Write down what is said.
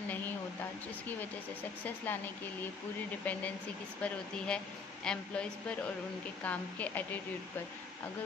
नहीं होता, जिसकी वजह से सक्सेस लाने के लिए पूरी डिपेंडेंसी किस पर होती है? एम्प्लॉयज़ पर और उनके काम के एटीट्यूड पर। अगर।